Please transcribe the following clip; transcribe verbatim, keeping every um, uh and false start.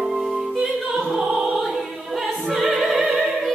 In the whole U S A.